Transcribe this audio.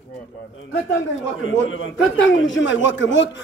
Katanga iwake moto, Katanga mujima iwake moto.